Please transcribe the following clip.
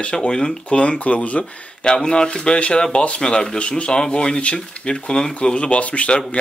Oyunun kullanım kılavuzu. Yani bunu artık böyle şeyler basmıyorlar biliyorsunuz ama bu oyun için bir kullanım kılavuzu basmışlar. Bu